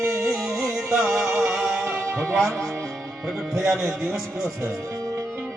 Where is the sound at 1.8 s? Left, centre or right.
Right.